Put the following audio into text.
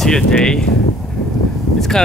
To your day. It's kind